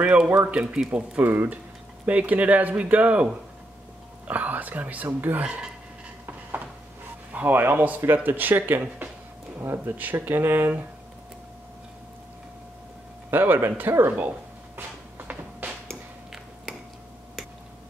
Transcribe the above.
Real working people food. Making it as we go. Oh, it's gonna be so good. Oh, I almost forgot the chicken. I'll add the chicken in. That would have been terrible.